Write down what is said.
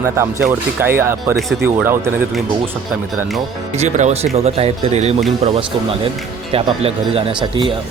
आता आमच्यावरती काही परिस्थिती ओढावते नाही ते तुम्ही बघू शकता मित्रांनो. जे प्रवासी बघत आहेत ते रेल्वेमधून प्रवास करून आलेत, ते आपापल्या घरी जाण्यासाठी.